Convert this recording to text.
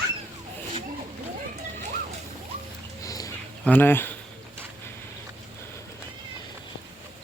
અને.